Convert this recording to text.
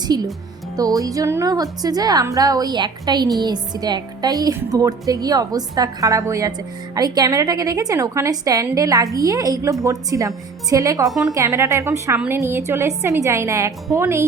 ছিল। তো ওই জন্য হচ্ছে যে আমরা ওই একটাই নিয়ে এসেছি। তো একটাই ভরতে গিয়ে অবস্থা খারাপ হয়ে যাচ্ছে। আর এই ক্যামেরাটাকে দেখেছেন, ওখানে স্ট্যান্ডে লাগিয়ে এইগুলো ভরছিলাম। ছেলে কখন ক্যামেরাটা এরকম সামনে নিয়ে চলে এসছে আমি জানি না। এখন এই